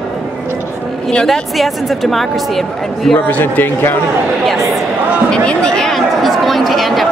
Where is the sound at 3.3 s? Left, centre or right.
Left.